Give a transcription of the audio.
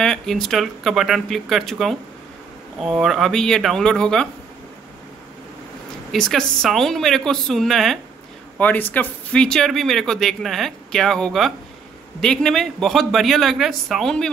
मैं इंस्टॉल का button click कर चुका हूँ और अभी ये डाउनलोड होगा। इसका साउंड मेरे को सुनना है और इसका फीचर भी मेरे को देखना है क्या होगा। देखने में बहुत बढ़िया लग रहा है, साउंड भी।